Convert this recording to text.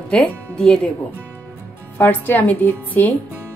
মধ্যে দিয়ে দেব। ফার্স্টে আমি দিচ্ছি।